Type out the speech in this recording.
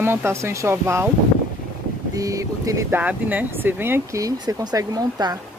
Montar seu enxoval de utilidade, né? Você vem aqui, você consegue montar.